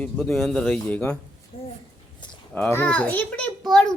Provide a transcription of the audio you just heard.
બધું અંદર રહી જાય કા? આ શું છે? ઈપડી પડું.